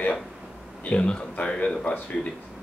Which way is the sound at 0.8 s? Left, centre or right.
Left.